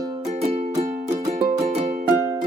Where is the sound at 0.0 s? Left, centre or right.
Centre.